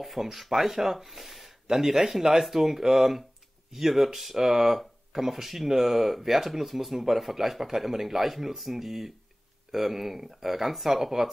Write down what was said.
Vom Speicher. Dann die Rechenleistung. Hier kann man verschiedene Werte benutzen, muss nur bei der Vergleichbarkeit immer den gleichen benutzen. Die Ganzzahloperationen.